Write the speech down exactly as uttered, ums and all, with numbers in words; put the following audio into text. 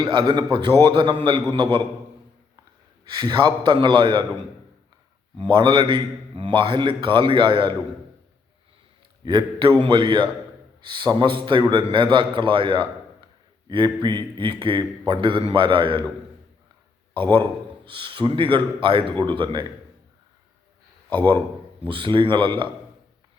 അതിന് പ്രചോദനം നൽകുന്നവർ ശിഹാബ് തങ്ങളായാലും മണലടി മഹല്ല് ഖാളിയായാലും ഏറ്റവും വലിയ സമസ്തയുടെ നേതാക്കളായ A P E K പണ്ഡിതന്മാരായാലും അവർ സുന്നികൾ ആയതുകൊണ്ട് തന്നെ അവർ മുസ്ലിങ്ങളല്ല.